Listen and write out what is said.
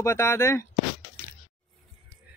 बता दें।